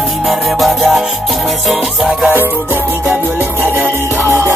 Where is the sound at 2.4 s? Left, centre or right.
Right.